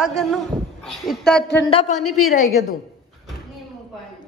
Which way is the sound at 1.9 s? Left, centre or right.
Left.